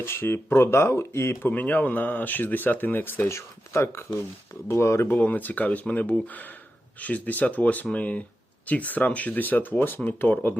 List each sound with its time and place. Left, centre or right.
0.0 s speech: left
1.4 s speech: left
3.2 s speech: left
5.0 s speech: left